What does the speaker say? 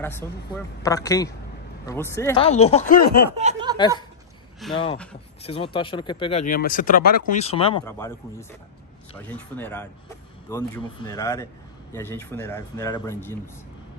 Preparação do corpo. Pra quem? Pra você. Tá louco, irmão? É. Não, vocês vão estar achando que é pegadinha, mas você trabalha com isso mesmo? Trabalho com isso, cara. Sou agente funerário. Dono de uma funerária e agente funerário, Funerária Brandinos.